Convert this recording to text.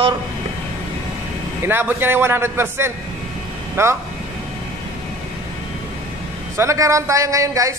Inabot niya na yung 100%, no? So nagkaroon tayo ngayon guys.